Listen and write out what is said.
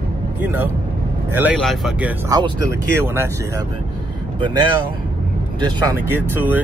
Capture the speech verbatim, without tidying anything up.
You know, L A life, I guess. I was still a kid when that shit happened. But now, I'm just trying to get to it.